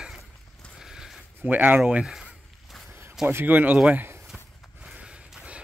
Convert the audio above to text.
We're arrowing. What if you go in the other way?